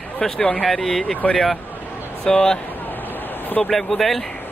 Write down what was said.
Første gang her i Korea. Så fått oppleve en god del.